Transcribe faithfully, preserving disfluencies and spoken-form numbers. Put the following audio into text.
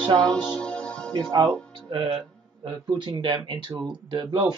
Sounds without uh, uh, putting them into the blow.